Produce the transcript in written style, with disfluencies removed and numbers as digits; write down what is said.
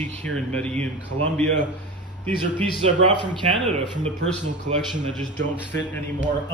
Here in Medellin, Colombia. These are pieces I brought from Canada, from the personal collection that just don't fit anymore.